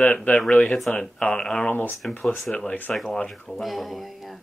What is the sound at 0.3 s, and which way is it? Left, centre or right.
Speech, left.